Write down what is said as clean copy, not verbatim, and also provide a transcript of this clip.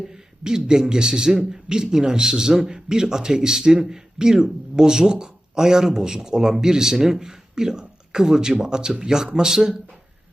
Bir dengesizin, bir inançsızın, bir ateistin, bir bozuk, ayarı bozuk olan birisinin bir kıvılcımı atıp yakması.